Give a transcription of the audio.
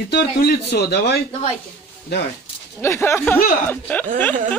И торт в лицо, давай. Давайте. Давай.